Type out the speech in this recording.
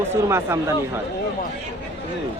প্রচুর মাছ আমদানি হয়।